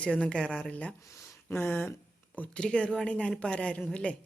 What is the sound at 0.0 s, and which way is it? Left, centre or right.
Speech, centre.